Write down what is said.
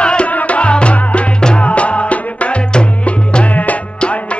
सखावत याद करती है। अली।